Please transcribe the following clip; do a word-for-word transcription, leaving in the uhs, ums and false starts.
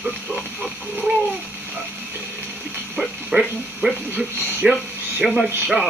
Это огромно. Ведь в, в этом, в этом же все, все начала.